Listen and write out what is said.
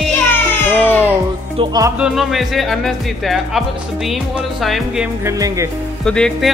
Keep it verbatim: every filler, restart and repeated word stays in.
ओ, तो आप दोनों में से अनस जीता है। अब सदीम और साइम गेम खेल लेंगे, तो देखते हैं।